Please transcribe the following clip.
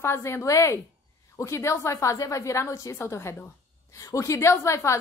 Fazendo. Ei, o que Deus vai fazer vai virar notícia ao teu redor. O que Deus vai fazer.